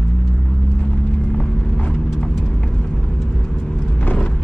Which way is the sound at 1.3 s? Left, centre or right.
Left.